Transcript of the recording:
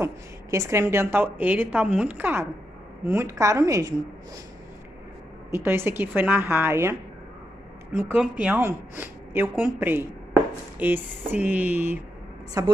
Que esse creme dental, ele tá muito caro. Muito caro mesmo. Então, esse aqui foi na Raia. No Campeão, eu comprei esse sabor.